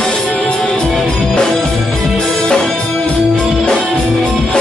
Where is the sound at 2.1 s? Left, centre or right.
Centre.